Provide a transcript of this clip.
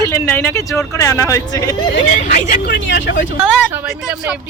ছিলেন না, এনাকে জোর করে আনা হয়েছে, হাইজ্যাক করে নিয়ে আসা হয়েছে। সবাই মিলে আমরা।